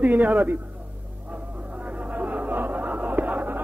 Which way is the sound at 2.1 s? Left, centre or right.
Right.